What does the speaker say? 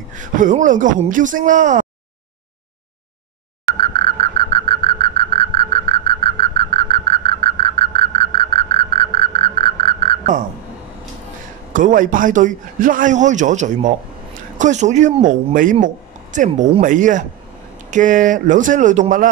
響亮嘅熊叫聲啦。佢為派對拉開咗序幕。佢係屬於無尾目，即係冇尾嘅兩棲類動物啦。